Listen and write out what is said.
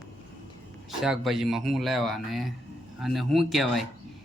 શાકભાજીમાં શું લેવા અને શું કહેવાય?